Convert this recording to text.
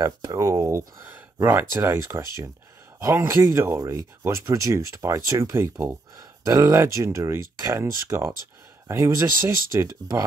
Pool. Right, today's question. Hunky Dory was produced by two people, the legendary Ken Scott, and he was assisted by